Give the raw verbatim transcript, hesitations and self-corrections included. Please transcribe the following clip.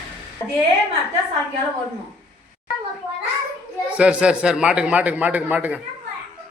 அதே மாதிரி தான் சாயங்காலம் வரணும். சரி சரி சரி, மாட்டுங்க மாட்டுங்க மாட்டுங்க மாட்டுங்க.